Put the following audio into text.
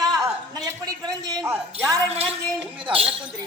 நான் எப்படி பிறந்தேன், யாரை மணந்தேன்? உண்மைதான். எனக்கும் தெரியும்.